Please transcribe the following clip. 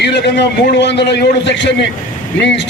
ఈ రకంగా 307 సెక్షన్ ని మీ.